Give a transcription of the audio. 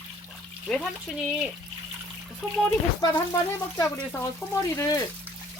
외삼촌이 소머리 국밥 한번 해먹자 그래서 소머리를.